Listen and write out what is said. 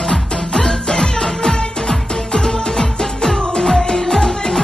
You say I'm right, you want me to go away. Love.